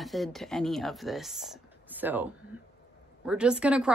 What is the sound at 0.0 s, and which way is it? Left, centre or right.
Speech, centre.